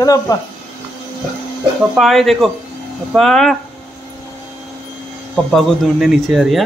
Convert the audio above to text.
चलो पप्पा, पप्पा आए, देखो पप्पा, पप्पा को ढूंढने नीचे आ रही है।